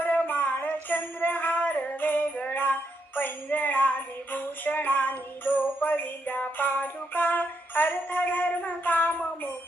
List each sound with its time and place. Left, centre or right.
0.0 s music: left